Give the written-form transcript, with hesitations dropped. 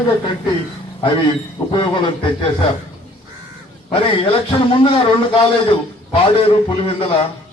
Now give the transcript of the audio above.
కట్టి అవి ఉపయోగంలోకి తెచ్చేశారు. మరి ఎలక్షన్ ముందుగా 2 కాలేజీలు పాడేరు, పులివెందుల.